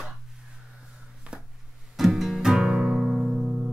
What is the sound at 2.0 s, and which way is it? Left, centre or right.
Music, centre.